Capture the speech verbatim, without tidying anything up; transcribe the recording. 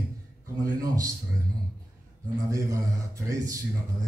come le nostre, no? Non aveva attrezzi, non aveva